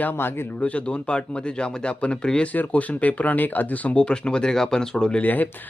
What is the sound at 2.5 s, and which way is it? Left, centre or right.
Speech, left.